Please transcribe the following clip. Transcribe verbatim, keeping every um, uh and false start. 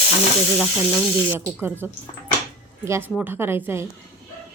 आणि त्याचं झाकण लावून घेऊया कुकरचं. गॅस मोठा करायचा आहे.